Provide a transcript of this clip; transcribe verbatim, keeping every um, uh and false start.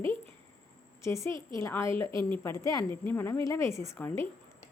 చేసి ఇలా ఆయిల్లో ఎన్ని పడితే అన్నిటిని మనం ఇలా వేసేసుకోండి.